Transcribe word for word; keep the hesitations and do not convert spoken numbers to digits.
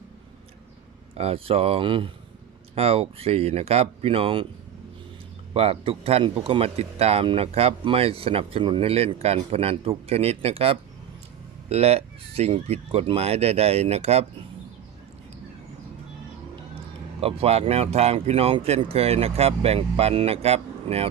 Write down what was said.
สอง ห้าหกสี่นะครับพี่น้อง ฝากทุกท่านผู้เข้ามาติดตามนะครับไม่สนับสนุนให้เล่นการพนันทุกชนิดนะครับ และสิ่งผิดกฎหมายใดๆนะครับ ก็ฝากแนวทางพี่น้องเช่นเคยนะครับแบ่งปันนะครับแนว